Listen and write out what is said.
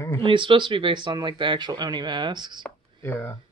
He's supposed to be based on, like, the actual Oni masks. Yeah.